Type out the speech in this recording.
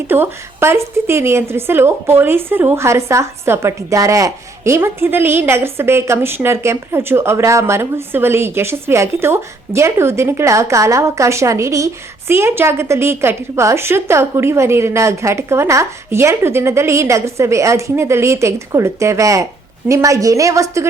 ಪರಿಸ್ಥಿತಿ ನಿಯಂತ್ರಿಸಲು ಪೊಲೀಸರು ಹರಸಾಹಸ ಪಟ್ಟಿದ್ದಾರೆ. ಈ ಮಧ್ಯದಲ್ಲಿ ನಗರಸಭೆ ಕಮಿಷನರ್ ಕೆಂಪರಾಜು ಅವರ ಮನವೊಲಿಸುವಲ್ಲಿ ಯಶಸ್ವಿಯಾಗಿದ್ದು, 2 ದಿನಗಳ ಕಾಲಾವಕಾಶ ನೀಡಿ ಸಿಎ ಜಾಗದಲ್ಲಿ ಕಟ್ಟಿರುವ ಶುದ್ಧ ಕುಡಿಯುವ ನೀರಿನ ಘಟಕವನ್ನು 2 ದಿನದಲ್ಲಿ ನಗರಸಭೆ ಅಧೀನದಲ್ಲಿ ತೆಗೆದುಕೊಳ್ಳುತ್ತೇವೆ. ನಿಮ್ಮ ಏನೇ ವಸ್ತುಗಳು.